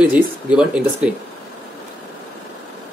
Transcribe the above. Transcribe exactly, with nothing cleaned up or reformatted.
Is given in the screen.